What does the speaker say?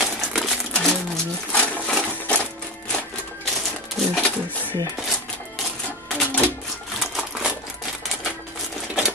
Let me see.